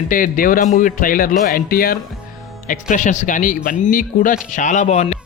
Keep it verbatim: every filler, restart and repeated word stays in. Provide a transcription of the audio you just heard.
అంటే దేవరా మూవీ ట్రైలర్లో ఎన్టీఆర్ ఎక్స్ప్రెషన్స్ కానీ ఇవన్నీ కూడా చాలా బాగున్నాయి.